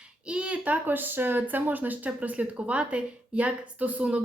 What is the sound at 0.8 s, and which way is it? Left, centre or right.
A woman's voice, right.